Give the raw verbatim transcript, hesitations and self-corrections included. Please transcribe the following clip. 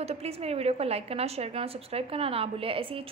तो प्लीज़ मेरे वीडियो को लाइक करना, शेयर करना, सब्सक्राइब करना ना भूलें। ऐसी ही।